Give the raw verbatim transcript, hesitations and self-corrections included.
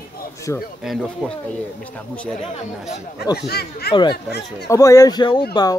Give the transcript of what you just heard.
Sure. And of course ɛyɛ Mister Bush ɛyɛ dɛ ɛna ase. Okay, all right. That is all. Ɔbɔ yɛnhwɛ wo ba.